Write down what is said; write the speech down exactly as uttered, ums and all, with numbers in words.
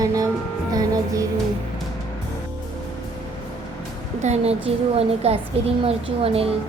ધાણા ધાણા જીરું ધાણા જીરું અને કાશ્મીરી મરચું અને.